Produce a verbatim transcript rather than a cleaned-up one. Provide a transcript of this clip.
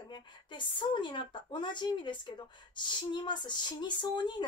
ね。で、そうになった、同じ意味ですけど、死にます、死にそうに。